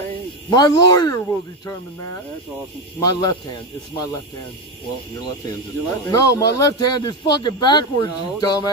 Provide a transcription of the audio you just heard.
My lawyer will determine that. That's awesome. My left hand. It's my left hand. Well, your left hand's just fine. No, my left hand is fucking backwards, you dumbass.